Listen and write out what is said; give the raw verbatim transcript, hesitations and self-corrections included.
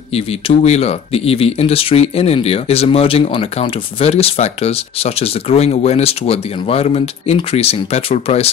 E V two-wheeler. The E V industry in India is emerging on account of various factors such as the growing awareness toward the environment, increasing petrol prices,